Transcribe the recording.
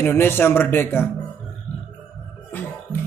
Indonesia merdeka.